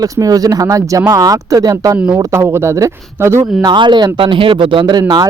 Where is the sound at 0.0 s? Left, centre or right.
Right.